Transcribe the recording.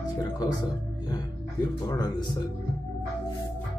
Let's get a close-up. Yeah, beautiful art on this set.